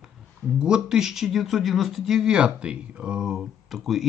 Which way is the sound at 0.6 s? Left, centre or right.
Centre.